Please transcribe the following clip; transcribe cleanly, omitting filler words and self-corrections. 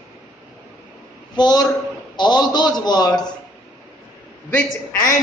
For all those words which end